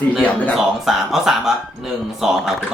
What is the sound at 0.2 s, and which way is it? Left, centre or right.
Speech, centre.